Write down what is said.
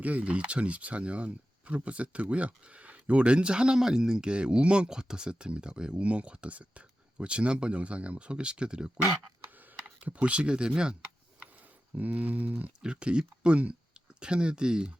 게 이제 2024년 프루프 세트고요. 요 렌즈 하나만 있는 게 우먼 쿼터 세트입니다. 예, 우먼 쿼터 세트. 이거 지난번 영상에 한번 소개시켜 드렸고요. 이렇게 보시게 되면 이렇게 이쁜 케네디.